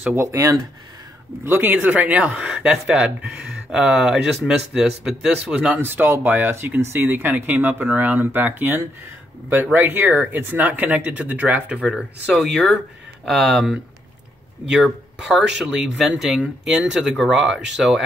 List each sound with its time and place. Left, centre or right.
0.1 s speech: right
1.4 s speech: right; by 5.8 s centre
5.8 s speech: right
12.0 s speech: centre